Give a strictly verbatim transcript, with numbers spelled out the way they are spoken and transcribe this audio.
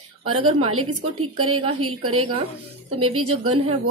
और अगर मालिक इसको ठीक करेगा, हील करेगा, तो मे बी जो गन है वो।